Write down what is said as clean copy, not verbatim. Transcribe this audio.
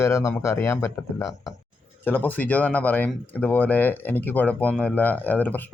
വരെ നമുക്കറിയാൻ പറ്റത്തില്ല. ചിലപ്പോൾ സിജോ തന്നെ പറയും ഇതുപോലെ എനിക്ക് കുഴപ്പമൊന്നുമില്ല, യാതൊരു പ്രശ്നം.